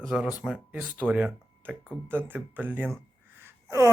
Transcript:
Зараз ми. Історія. Так куди ти, блін?